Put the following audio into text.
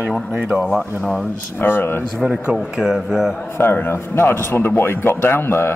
You wouldn't need all that, you know. It's a very cool cave, yeah. Fair enough. No, I just wondered what he got down there.